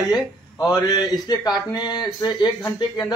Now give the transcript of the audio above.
और इसके काटने से 1 घंटे के अंदर।